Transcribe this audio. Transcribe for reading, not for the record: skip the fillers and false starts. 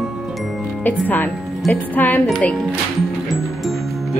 It's time. It's time that they...